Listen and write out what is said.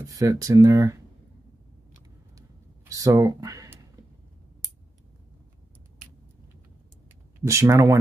It fits in there. So the Shimano one